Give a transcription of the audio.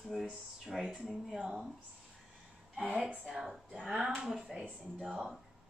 Through, straightening the arms. Exhale, downward facing dog.